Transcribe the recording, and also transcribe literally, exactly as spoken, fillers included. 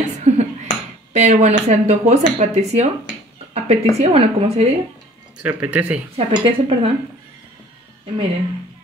Pero bueno, se antojó, se apeteció. Apeteció, bueno, como se diga. Se apetece. Se apetece, perdón. Y miren.